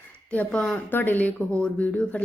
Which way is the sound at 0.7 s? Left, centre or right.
Left.